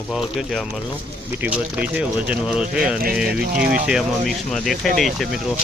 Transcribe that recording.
ભાવ થયો છે આ માલનો. બીટી 32 છે, વજનવાળો છે અને વીજી છે આમાં મિક્સમાં દેખાઈ રહી છે મિત્રો.